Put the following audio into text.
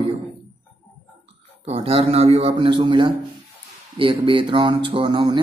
તો 18ના અવયવ આપણને શું મળ્યા? 1, 2, 3, 6, 9 ને.